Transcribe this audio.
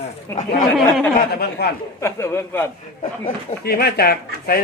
มาแต่เบิ่งควัน เบิ่งก่อน ที่มาจากไส